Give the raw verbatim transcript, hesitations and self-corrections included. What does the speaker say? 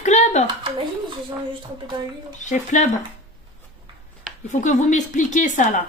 Club. Imagine, ils se sont juste trompés dans le livre. Chef Club. Il faut que vous m'expliquiez ça là.